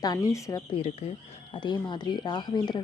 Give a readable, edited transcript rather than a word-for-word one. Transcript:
தனி சிறப்பு இருக்குது. அதே மாதிரி ராகவேந்திரர்.